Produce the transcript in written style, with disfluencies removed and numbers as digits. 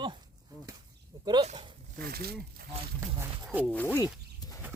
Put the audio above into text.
Kro. Ui.